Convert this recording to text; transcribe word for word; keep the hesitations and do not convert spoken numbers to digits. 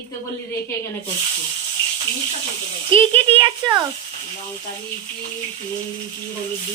বললি রেখে এখানে করছি। কি কি দিয়েছো? লঙ্কা দিয়েছি, নুন দিয়েছি, হলুদ।